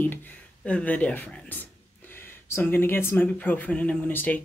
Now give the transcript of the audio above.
The difference. So I'm going to get some ibuprofen and I'm going to take